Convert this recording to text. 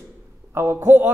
Our co-author.